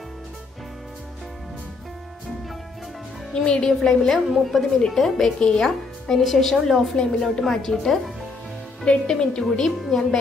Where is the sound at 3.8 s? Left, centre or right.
Centre.